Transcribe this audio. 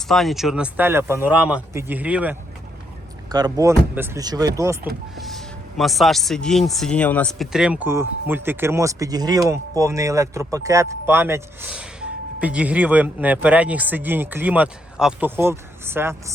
Стані, чорна стеля, панорама, підігріви, карбон, безключовий доступ, масаж сидінь, сидіння у нас з підтримкою, мультикермо з підігрівом, повний електропакет, пам'ять, підігріви передніх сидінь, клімат, автохолд, все.